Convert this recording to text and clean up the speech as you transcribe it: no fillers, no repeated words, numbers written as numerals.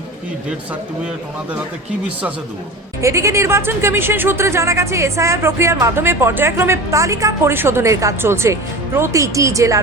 কি death certificate ওনাদের হাতে কি বিশ্বাসে দেবো? এদিকে নির্বাচন কমিশন সূত্রে জানা গেছে, এসআইআর প্রক্রিয়ার মাধ্যমে পর্যায়ক্রমে তালিকা পরিশোধনের কাজ চলছে। প্রতিটি জেলার।